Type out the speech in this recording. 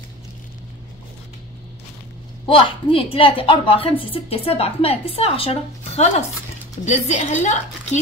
1 2 3 4 5 6 7 8 9 10. خلص بلزق هلا.